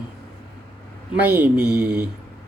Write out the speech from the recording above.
ไม่มี